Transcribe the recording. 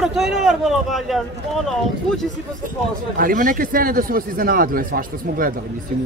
To je normalno, valjda, ono, u kući si pa se posvađaš. Ali ima neke scene da su vas iznenadile, svašta smo gledali, mislim.